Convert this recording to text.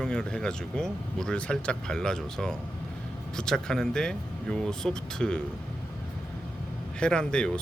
활용을 해가지고 물을 살짝 발라줘서 부착하는데 요 소프트 헤라인데 요